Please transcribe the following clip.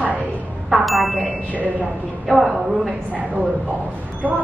係88嘅《說了再見》，因為我 roommate 成日都會播。咁我。